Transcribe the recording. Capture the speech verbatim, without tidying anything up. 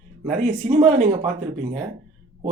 நிறைய சினிமாவில் நீங்கள் பார்த்துருப்பீங்க.